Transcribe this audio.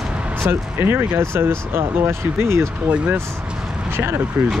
And here we go. So this little SUV is pulling this Shadow Cruiser.